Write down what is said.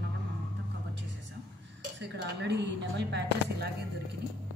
కూడా మనం మొత్తం కవర్ చేసేసాం. సో ఇక్కడ ఆల్రెడీ నెమలి ప్యాచెస్ ఇలాగే దొరికినాయి.